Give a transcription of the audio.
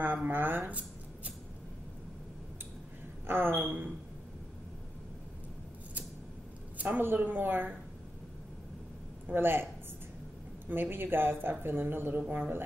My mind. I'm a little more relaxed. Maybe you guys are feeling a little more relaxed.